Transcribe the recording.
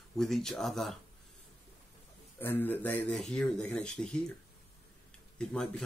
With each other, and they're hearing, they can actually hear. It might become